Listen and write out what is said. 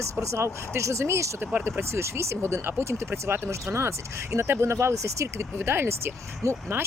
Спортзал. Ти ж розумієш, що тепер ти працюєш 8 годин, а потім ти працюватимеш 12, і на тебе навалиться стільки відповідальності. Ну, нащо?